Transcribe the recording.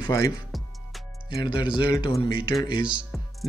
5 and the result on meter is